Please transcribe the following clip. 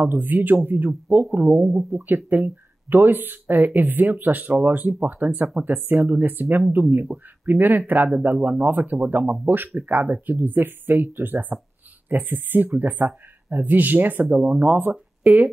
Do vídeo é um vídeo um pouco longo porque tem dois eventos astrológicos importantes acontecendo nesse mesmo domingo. Primeiro, a entrada da Lua Nova, que eu vou dar uma boa explicada aqui dos efeitos desse ciclo, dessa vigência da Lua Nova, e